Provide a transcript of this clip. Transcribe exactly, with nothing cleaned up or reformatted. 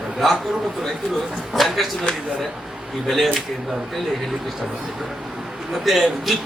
ಗ್ರಾಹಕರು ಮತ್ತು ರೈತರು ಸಂಕಷ್ಟದಲ್ಲಿದ್ದಾರೆ ಈ ಬೆಲೆ ಏರಿಕೆಯಿಂದ ಅಂತೇಳಿ ಹೇಳಲಿಕ್ಕೆ ಇಷ್ಟಪಡ್ತೀನಿ. ಮತ್ತೆ ವಿದ್ಯುತ್.